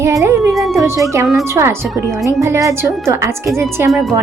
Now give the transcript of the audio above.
Hello everyone, তোমরা সবাই কেমন আছো? আশা করি অনেক ভালো আছো। তো আজকে যাচ্ছি আমরা।